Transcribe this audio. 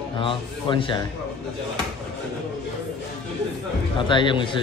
然后关起来，然后再用一次。